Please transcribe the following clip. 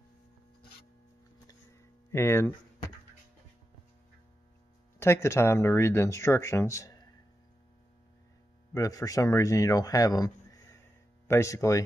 And take the time to read the instructions, but if for some reason you don't have them, basically